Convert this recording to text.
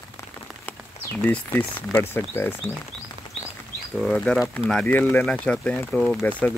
20-30 बढ़ सकता है इसमें। तो अगर आप नारियल लेना चाहते हैं तो बेशक।